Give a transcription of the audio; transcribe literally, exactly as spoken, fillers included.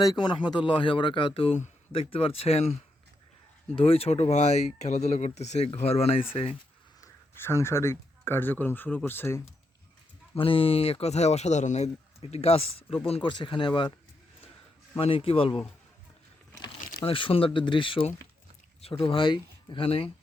আলাইকুম রহমতুল্লাহ বরাকাতু। দেখতে পাচ্ছেন দুই ছোট ভাই খেলাধুলা করতেছে, ঘর বানাইছে, সাংসারিক কার্যক্রম শুরু করছে। মানে এক কথায় অসাধারণ। একটি গাছ রোপণ করছে এখানে আবার, মানে কি বলবো, অনেক সুন্দর একটি দৃশ্য। ছোট ভাই এখানে।